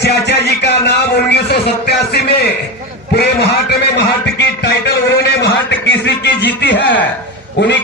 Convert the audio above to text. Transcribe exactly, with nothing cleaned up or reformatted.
चाचा जी का नाम उन्नीस सौ सत्तासी में पूरे महाराष्ट्र में महाराष्ट्र की टाइटल उन्होंने महाराष्ट्र केसरी की जीती है। उन्हीं।